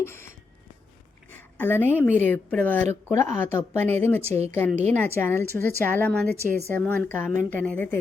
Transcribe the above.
అలానే మీరు ఎప్పటి వరకు కూడా ఆ తప్పు అనేది మీరు చేయకండి. నా ఛానల్ చూసి చాలామంది చేసాము అని కామెంట్ అనేది.